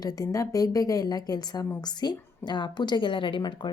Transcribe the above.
ಇರೋದ್ರಿಂದ ಬೇಗ ಬೇಗ ಎಲ್ಲ ಕೆಲಸ ಮುಗಿಸಿ ಪೂಜೆಗೆಲ್ಲ ರೆಡಿ ಮಾಡ್ಕೊಳ್ಳೋ.